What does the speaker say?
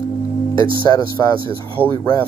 It satisfies his holy wrath.